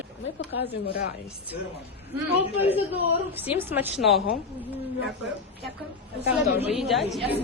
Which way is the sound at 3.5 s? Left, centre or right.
Centre.